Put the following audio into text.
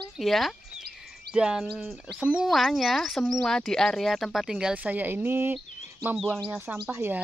ya. Dan semua di area tempat tinggal saya ini membuangnya sampah ya.